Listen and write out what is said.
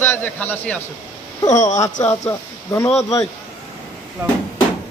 যে খালাসি আসুক। ও আচ্ছা আচ্ছা, ধন্যবাদ ভাই।